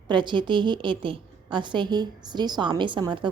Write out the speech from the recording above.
प्रचितीही येते, असेही श्री स्वामी समर्थ.